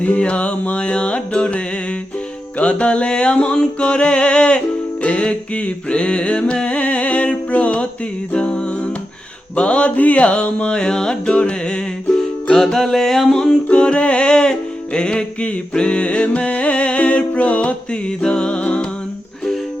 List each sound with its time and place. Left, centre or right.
0.0 s music: left
12.1 s music: centre; by 18.9 s left